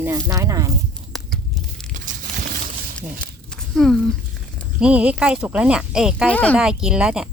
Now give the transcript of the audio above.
เนี่ยน้อยหนานี่ นี่ใกล้สุกแล้วเนี่ย เอ้ยใกล้จะได้กินแล้วเนี่ย